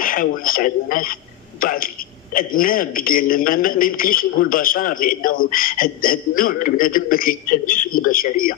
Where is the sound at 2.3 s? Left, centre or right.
Left.